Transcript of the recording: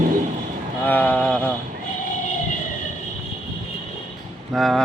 Na.